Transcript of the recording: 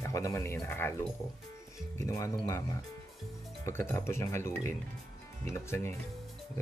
Ako naman eh, nakahalo ko. Ginawa nung mama, pagkatapos niyang haluin, binuksan niya eh.